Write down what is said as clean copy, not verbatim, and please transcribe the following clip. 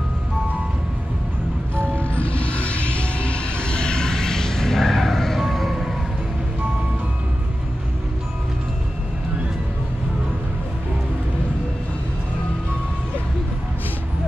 (no speech)